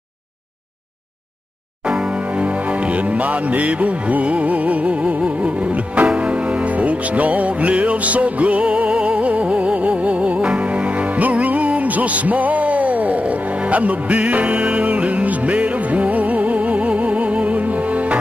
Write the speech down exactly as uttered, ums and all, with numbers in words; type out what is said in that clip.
In my neighborhood, folks don't live so good. The rooms are small and the buildings made of wood.